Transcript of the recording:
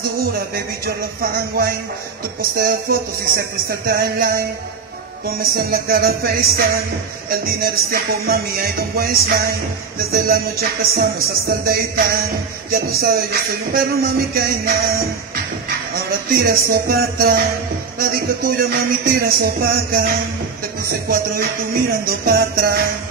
Dura, baby, you're the fine wine. Tú posteas fotos y se presta el timeline. Ponme en la cara FaceTime. El dinero es tiempo, mami, I don't waste mine. Desde la noche empezamos hasta el daytime. Ya tú sabes, yo soy un perro, mami, canine. Ahora tira eso para atrás. La disco tuya, mami, tira eso pa' acá. Te puse cuatro y tú mirando pa' atrás.